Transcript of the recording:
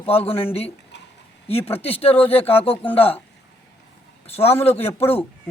పాల్గొనండి. ఈ ప్రతిష్ట రోజే కాకోకుండా స్వాములకు ఎప్పుడూ.